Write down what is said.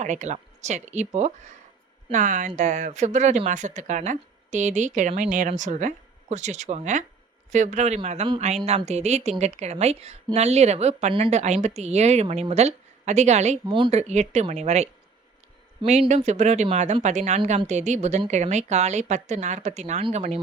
படைக்கலாம். சரி, இப்போது நான் இந்த பிப்ரவரி மாதத்துக்கான தேதி, கிழமை, நேரம் சொல்கிறேன், குறித்து வச்சுக்கோங்க. பிப்ரவரி மாதம் 5ஆம் தேதி திங்கட்கிழமை நள்ளிரவு 12:57 மணி முதல் அதிகாலை 3:08 மணி வரை. மீண்டும் பிப்ரவரி மாதம் 14ஆம் தேதி புதன்கிழமை காலை 10:44 மணி.